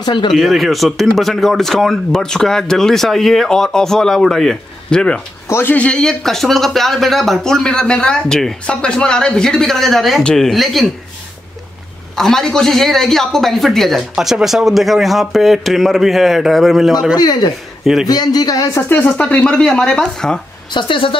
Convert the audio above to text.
कर ये देखिए दोस्तों 3% का और डिस्काउंट बढ़ चुका है। जल्दी से आइए और ऑफर लाभ उठाइए। जी भैया, कोशिश यही है, कस्टमर का प्यार मिल रहा है, भरपूर मिल रहा है जी। सब कस्टमर आ रहे हैं, विजिट भी करके जा रहे हैं जी। लेकिन हमारी कोशिश यही रहेगी आपको बेनिफिट दिया जाए। अच्छा वैसा देखा यहाँ पे ट्रिमर भी है, ड्राइवर मिलने वाले पूरी रेंज है। ये देखिए VNG का है, सस्ते सस्ता ट्रिमर भी है हमारे पास। हाँ, सस्ते सस्ता।